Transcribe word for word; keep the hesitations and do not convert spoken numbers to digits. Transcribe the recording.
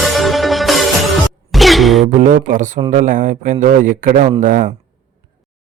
జేబులో పర్సు ఉండాలి, ఏమైపోయిందో? ఇక్కడే ఉందా?